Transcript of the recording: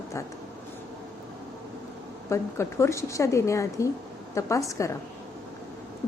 पण कठोर शिक्षा देण्याआधी तपास करा.